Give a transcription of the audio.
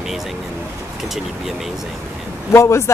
Amazing and continue to be amazing. And What was